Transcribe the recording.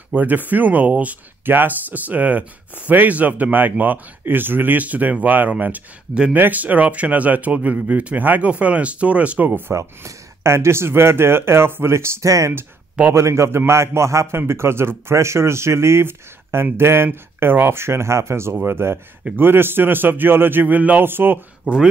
Where the fumaroles, gas phase of the magma, is released to the environment. The next eruption, as I told, will be between Hagafell and Stora Skógfell. And this is where the earth will extend. Bubbling of the magma happen because the pressure is relieved, and then eruption happens over there. A good student of geology will also